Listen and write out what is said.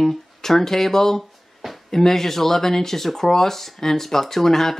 Turntable. It measures 11 inches across and it's about 2.5